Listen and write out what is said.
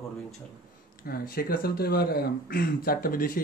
করবে ইনশাল্লাহ। হ্যাঁ, শেখ রাসেল তো এবার চারটা বিদেশি।